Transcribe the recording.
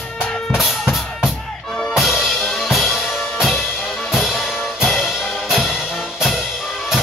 (no speech)